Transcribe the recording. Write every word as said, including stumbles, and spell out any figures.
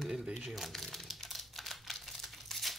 Invasion.